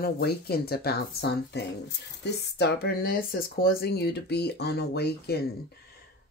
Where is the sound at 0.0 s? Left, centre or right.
Left.